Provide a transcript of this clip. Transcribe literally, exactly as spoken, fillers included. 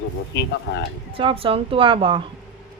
สี่กับห้านี่ ชอบสองตัวบ่